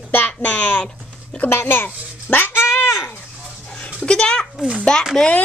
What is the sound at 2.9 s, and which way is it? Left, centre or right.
Livestock, left.